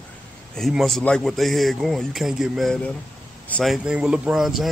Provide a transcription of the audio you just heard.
And he must have liked what they had going. You can't get mad at him. Same thing with LeBron James.